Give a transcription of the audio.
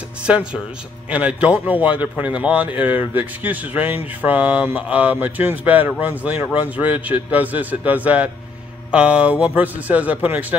Sensors, and I don't know why they're putting them on. The excuses range from my tune's bad, it runs lean, it runs rich, it does this, it does that. One person says I put an extended